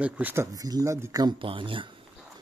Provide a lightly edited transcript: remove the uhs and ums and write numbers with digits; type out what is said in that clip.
Questa villa di campagna.